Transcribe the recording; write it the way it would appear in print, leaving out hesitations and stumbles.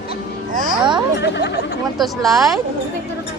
Oh, want to slide?